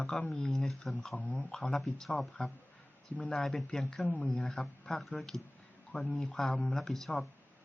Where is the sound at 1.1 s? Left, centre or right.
Left.